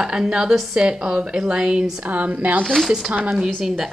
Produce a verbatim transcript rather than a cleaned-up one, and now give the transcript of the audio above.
Another set of Elaine's um, mountains. This time I'm using the